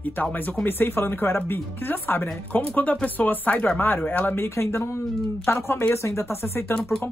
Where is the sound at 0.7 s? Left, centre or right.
Left.